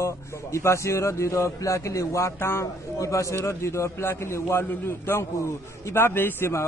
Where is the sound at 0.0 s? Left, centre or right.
Left.